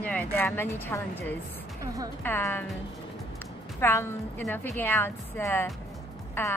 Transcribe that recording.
There are many challenges. From figuring out.